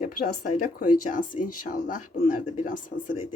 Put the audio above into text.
Pırasayla koyacağız inşallah. Bunları da biraz hazır edelim.